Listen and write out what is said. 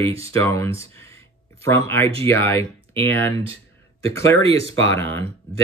Stones from IGI, and the clarity is spot on.